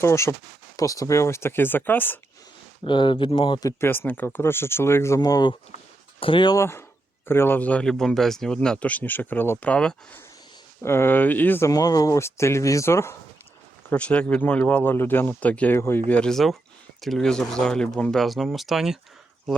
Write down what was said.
Того, що поступив ось такий заказ від мого підписника. Коротше, чоловік замовив крила. Крила взагалі бомбезні, одне, точніше, крило праве. І замовив ось телевізор. Коротше, як відмалювала людину, так я його і вирізав. Телевізор взагалі в бомбезному стані.